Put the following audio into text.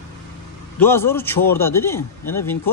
2014 дидӣ? Яъне VIN.